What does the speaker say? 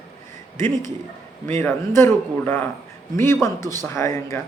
దీనికి మీరందరూ కూడా మీ వంతు సహాయంగా.